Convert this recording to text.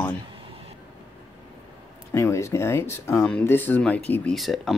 Anyways, guys, this is my TV set.